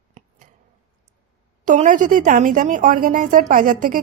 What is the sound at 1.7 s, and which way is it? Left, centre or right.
Speech, right.